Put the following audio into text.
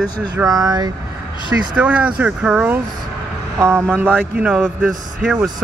This is dry. She still has her curls. Unlike, you know, if this hair was